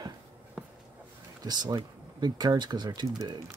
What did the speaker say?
Dislike big cards because they're too big.